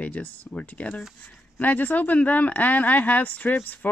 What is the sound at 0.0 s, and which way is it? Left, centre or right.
Speech, left.